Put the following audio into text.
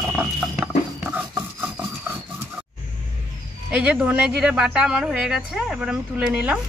এই যে ধনে জিরে বাটা আমার হয়ে গেছে, এবার আমি তুলে নিলাম।